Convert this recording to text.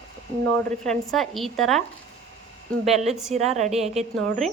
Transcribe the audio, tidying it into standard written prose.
ನೋಡಿರಿ ಫ್ರೆಂಡ್ಸ, ಈ ಥರ ಬೆಲ್ಲದ ಶೀರಾ ರೆಡಿ ಆಗೈತೆ ನೋಡ್ರಿ.